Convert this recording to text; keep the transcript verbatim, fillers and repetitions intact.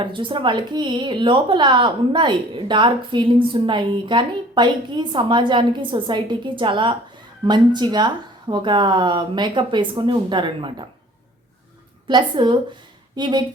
చూసారా, వాళ్ళకి లోపల ఉన్నాయి, డార్క్ ఫీలింగ్స్ ఉన్నాయి, కానీ పైకి సమాజానికి, సొసైటీకి చాలా మంచిగా ఒక మేకప్ వేసుకొని ఉంటారనమాట. ప్లస్ ఈ వ్యక్తి.